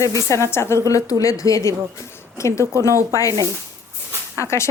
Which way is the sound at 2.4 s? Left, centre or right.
Left.